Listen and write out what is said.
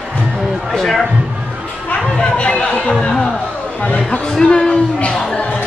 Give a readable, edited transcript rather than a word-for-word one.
ここも100周年。